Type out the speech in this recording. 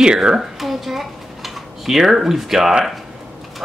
Here. Can I try it? Here we've got.